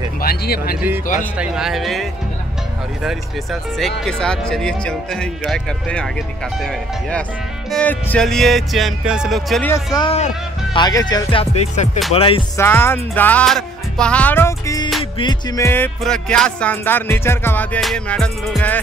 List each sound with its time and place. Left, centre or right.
0.2 s speech: left
1.4 s speech: centre
3.7 s speech: centre
9.9 s speech: left
12.5 s speech: centre